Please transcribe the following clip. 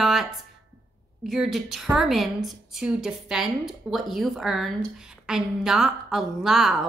You're determined to defend what you've earned and not allow